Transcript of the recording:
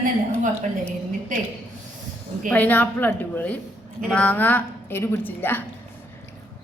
കുഴപ്പമില്ല, എന്നിട്ടേ. പൈനാപ്പിൾ അടിപൊളി. മാങ്ങ എരു പിടിച്ചില്ല.